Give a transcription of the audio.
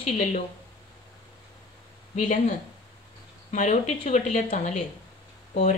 ഇല്ലല്ലോ. വിലങ്ങ്, മരോട്ടിച്ചുവട്ടിലെ തണല് പോരാ.